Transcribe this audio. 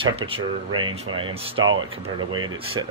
Temperature range when I install it compared to the way it sit.